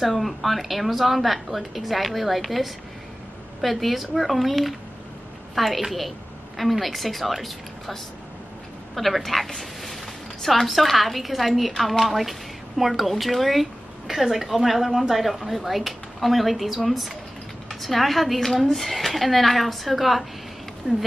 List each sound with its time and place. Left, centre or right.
0.0 s a woman's voice: centre
20.9 s speech: centre